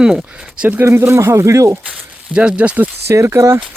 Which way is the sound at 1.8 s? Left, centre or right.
Centre.